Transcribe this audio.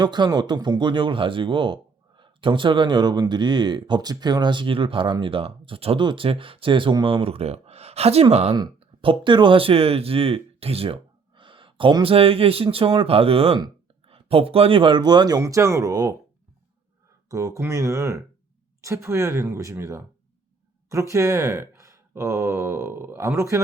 강력한 어떤 공권력을 가지고 경찰관 여러분들이 법 집행을 하시기를 바랍니다. 저도 제 속마음으로 그래요. 하지만 법대로 하셔야지 되죠. 검사에게 신청을 받은 법관이 발부한 영장으로 그 국민을 체포해야 되는 것입니다. 그렇게 아무렇게나.